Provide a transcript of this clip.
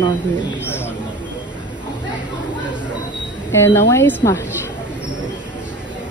9 euros. É, não é smart.